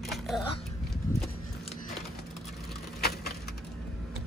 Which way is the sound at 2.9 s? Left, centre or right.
Left.